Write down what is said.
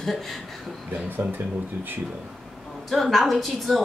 两三天后就去了。哦，这拿回去之后。